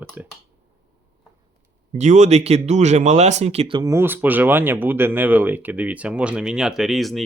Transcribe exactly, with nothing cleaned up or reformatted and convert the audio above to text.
Діодики дуже малесенькі, тому споживання буде невелике. Дивіться, можна міняти різний.